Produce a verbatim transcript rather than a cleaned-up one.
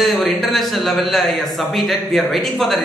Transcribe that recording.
ஒரு international லெவல்ல submitted. We are waiting for the.